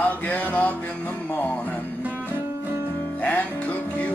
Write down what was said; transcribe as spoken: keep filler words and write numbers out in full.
I'll get up in the morning and cook you.